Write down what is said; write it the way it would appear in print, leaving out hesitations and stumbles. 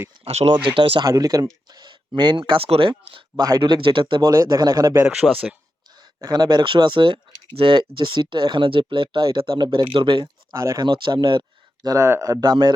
আসলে যেটা হচ্ছে হাইড্রোলিকের মেইন কাজ করে বা হাইড্রোলিক যেটাতে বলে। দেখেন এখানে ব্রেক শু আছে, এখানে ব্রেক শু আছে, যে যে সিটটা এখানে যে প্লেটটা এটাতে আপনার ব্রেক ধরবে। আর এখানে হচ্ছে আপনার যারা ড্রামের।